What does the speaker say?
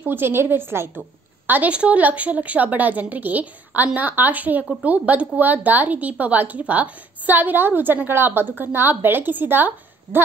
ಪೂಜೆ ನೆರವೇರಿಸಲಾಯಿತು. ಅದೆಷ್ಟೋ ಲಕ್ಷ ಲಕ್ಷ ಬಡ ಜನರಿಗೆ ಅನ್ನ ಆಶ್ರಯ ಕೊಟ್ಟು ಬದುಕುವ ದಾರಿದೀಪವಾಗಿರುವ ಸಾವಿರಾರು ಜನಗಳ ಬದುಕನ್ನ ಬೆಳಗಿಸಿದ.